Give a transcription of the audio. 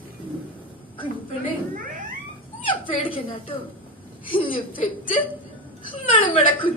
കുഞ്ഞിപ്പെണ്ണെ, നീ പേടിക്കണ്ട കേട്ടോ. ഇനി പെറ്റ് നമ്മടെ.